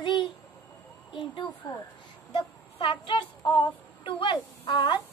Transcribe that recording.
3 into 4. The factors of 12 are.